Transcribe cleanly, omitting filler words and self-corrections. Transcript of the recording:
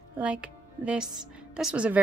Like this. This was a very